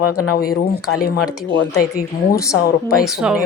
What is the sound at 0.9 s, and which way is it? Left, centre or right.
Speech, left.